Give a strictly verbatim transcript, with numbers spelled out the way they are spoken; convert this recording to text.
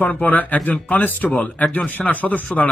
পরা একজন কনস্টেবল, একজন সেনা সদস্য দাঁড়ায়।